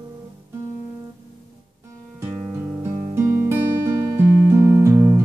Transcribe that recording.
(no speech)